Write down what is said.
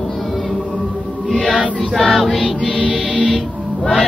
Kiasi cha wingi.